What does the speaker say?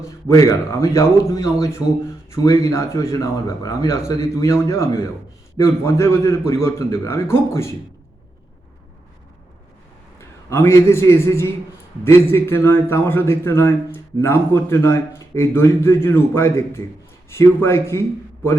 বয়ে গেল। আমি যাবো, তুমি আমাকে ছুঁয়ে কি না ছুঁয়ে সেটা আমার ব্যাপার। আমি রাস্তা দিয়ে তুমি যেমন যাবে আমিও যাবো। দেখুন 50 বছরের পরিবর্তন দেখুন, আমি খুব খুশি। আমি এদেশে এসেছি দেশ দেখতে নয়, তামাশা দেখতে নয়, নাম করতে নয়, এই দরিদ্রের জন্য উপায় দেখতে। সে উপায় কি? পরে।